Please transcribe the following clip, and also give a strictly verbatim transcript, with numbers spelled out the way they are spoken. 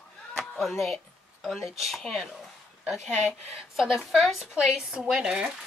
on the on the channel. Okay, for the first place winner,